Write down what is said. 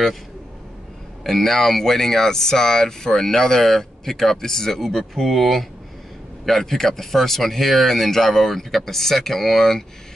And now I'm waiting outside for another pickup. This is an UberPool. Got to pick up the first one here and then drive over and pick up the second one.